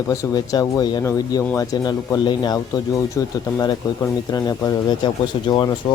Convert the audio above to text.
પશુ વેચાવું હોય એનો વિડીયો હું આ ચેનલ ઉપર લઈને આવતો જ હોઉં છું. તો તમારે કોઈપણ મિત્રને વેચાવ પશુ જોવાનો શોખ.